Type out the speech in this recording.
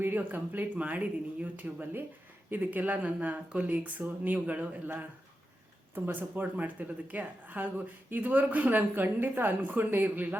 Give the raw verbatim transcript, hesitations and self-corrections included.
Video complete ಮಾಡಿದ್ದೀನಿ ಯೂಟ್ಯೂಬಲ್ಲಿ. ಇದಕ್ಕೆಲ್ಲ ನನ್ನ ಕೊಲೀಗ್ಸು, ನೀವುಗಳು ಎಲ್ಲ ತುಂಬ ಸಪೋರ್ಟ್ ಮಾಡ್ತಿರೋದಕ್ಕೆ ಹಾಗೂ ಇದುವರೆಗೂ ನಾನು ಖಂಡಿತ ಅಂದ್ಕೊಂಡೇ ಇರಲಿಲ್ಲ.